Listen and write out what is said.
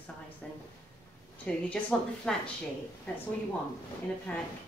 Size than two. You just want the flat sheet. That's all you want in a pack.